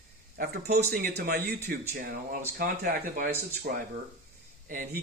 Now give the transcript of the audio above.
After posting it to my YouTube channel, I was contacted by a subscriber, and he